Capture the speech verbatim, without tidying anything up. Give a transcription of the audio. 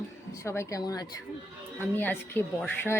সবাই কেমন আছো? আমি আজকে বর্ষা।